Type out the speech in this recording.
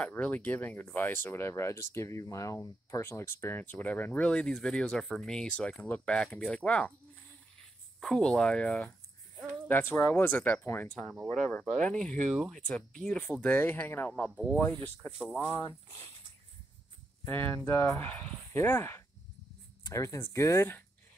Really giving advice or whatever. I just give you my own personal experience or whatever. And really, these videos are for me so I can look back and be like, wow, cool, that's where I was at that point in time or whatever. But anywho, it's a beautiful day hanging out with my boy. Just cut the lawn. And yeah, everything's good.